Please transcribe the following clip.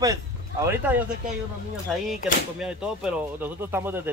Pues ahorita yo sé que hay unos niños ahí que no comieron y todo, pero nosotros estamos desde